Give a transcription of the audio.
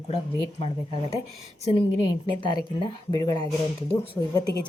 ಕೂಡ ವೇಟ್ ಮಾಡಬೇಕಾಗತ್ತೆ. ಸೊ ನಿಮಗಿನ್ನು 8ನೇ ತಾರೀಕಿಂದ ಬಿಡುಗಡೆ ಆಗಿರುವಂಥದ್ದು. ಸೊ ಇವತ್ತಿಗೆ.